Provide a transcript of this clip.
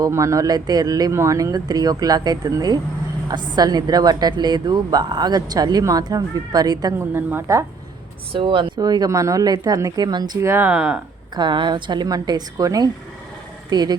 మన వాళ్ళు అయితే early morning 3 o'clock అవుతుంది. అస్సలు నిద్ర పట్టట్లేదు. బాగా చలి మాత్రం విపరీతంగా ఉందన్నమాట. సో ఇక మన వాళ్ళు అయితే అందుకే మంచిగా చలిమంట వేసుకొని.